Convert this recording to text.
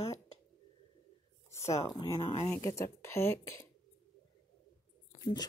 So, you know, I didn't get to pick.